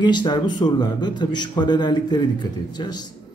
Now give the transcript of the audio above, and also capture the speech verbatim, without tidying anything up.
Gençler, bu sorularda tabii şu paralelliklere dikkat edeceğiz.